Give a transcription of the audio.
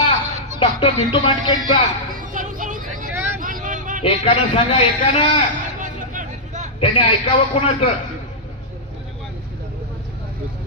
Doctor भितू मांडकेंचा. एकानं सांगा, एकानं. त्याने ऐकावं कोणाचं?